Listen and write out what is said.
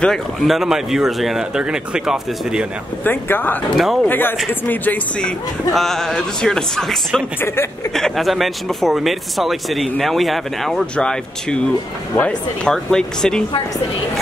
I feel like none of my viewers are going to click off this video now. Thank God. No. Hey guys, it's me, JC. Just here to suck some dick. As I mentioned before, we made it to Salt Lake City. Now we have an hour drive to what? Park City. Park Lake City? Park City.